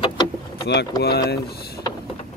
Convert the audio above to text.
Clockwise.